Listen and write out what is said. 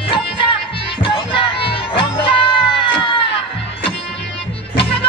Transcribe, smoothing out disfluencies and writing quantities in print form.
Rongja, rongja, rongja.